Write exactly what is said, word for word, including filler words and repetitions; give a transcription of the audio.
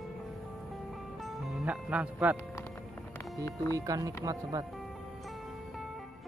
Enak tenan sobat. Itu ikan nikmat sobat.